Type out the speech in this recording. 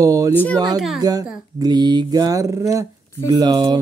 Poliwag, Gligar, Glom.